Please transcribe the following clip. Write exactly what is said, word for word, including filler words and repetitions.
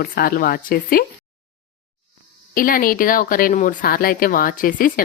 సార్లు వాష్ చేసి ఇలా నీట్గా ఒక రెండు మూడు సార్లు అయితే వాష్ చేసి.